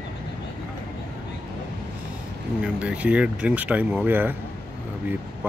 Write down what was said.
देखिए drinks time हो गया है अभी।